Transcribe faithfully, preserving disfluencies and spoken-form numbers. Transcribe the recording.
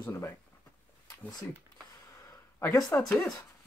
In the bank. We'll see. I guess that's it.